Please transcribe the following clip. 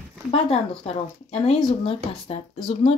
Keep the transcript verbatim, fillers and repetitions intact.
Баъдан, духтаро, ана ин зубной паста, зубной.